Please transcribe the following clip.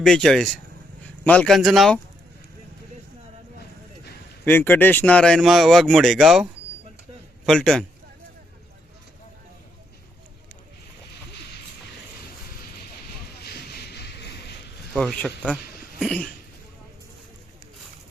42. मालकांचं नाव व्यंकटेश नारायण वाघमोडे, गाव फलटण. पाहू शकता.